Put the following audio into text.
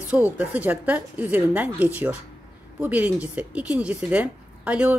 Soğukta sıcakta üzerinden geçiyor. Bu birincisi. İkincisi de aloe.